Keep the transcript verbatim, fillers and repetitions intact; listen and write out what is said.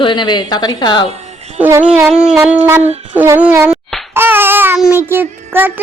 ধরে নেবে, তাড়াতাড়ি খাও। নাম নাম নাম নাম নাম নাম। আমি কি করতে।